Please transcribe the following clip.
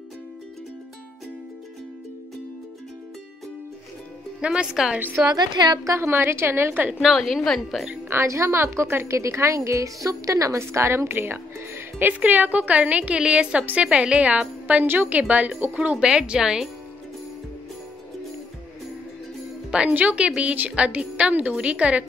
नमस्कार, स्वागत है आपका हमारे channel Kalpana all in one पर। आज हम आपको करके दिखाएंगे सुप्त नमस्कारम क्रिया। इस क्रिया को करने के लिए सबसे पहले आप पंजों के बल उखड़ू बैठ जाएं। पंजों के बीच अधिकतम दूरी का।